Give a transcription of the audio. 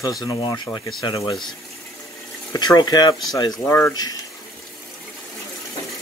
Those in the wash, like I said, it was patrol cap, size large.